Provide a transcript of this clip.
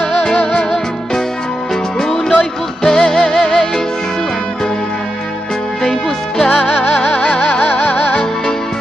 O noivo vem, sua noiva vem buscar.